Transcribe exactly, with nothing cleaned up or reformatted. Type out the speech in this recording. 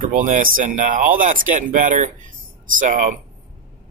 Comfortableness, and uh, all that's getting better. So.